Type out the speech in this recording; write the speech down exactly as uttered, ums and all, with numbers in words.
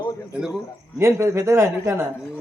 ఎందుకు? నేను పెద్ద పెద్దగా నీకన్నా.